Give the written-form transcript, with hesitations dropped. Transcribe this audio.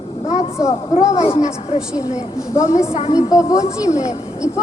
Baco, prowadź nas, prosimy, bo my sami pobłądzimy i.